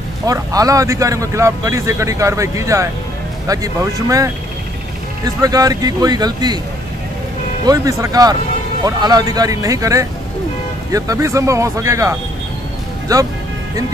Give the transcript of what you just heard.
और आला अधिकारियों के खिलाफ कड़ी से कड़ी कार्रवाई की जाए, ताकि भविष्य में इस प्रकार की कोई गलती कोई भी सरकार और आला अधिकारी नहीं करे। ये तभी संभव हो सकेगा जब इनके।